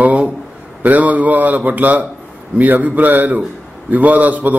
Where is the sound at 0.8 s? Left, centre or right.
Right.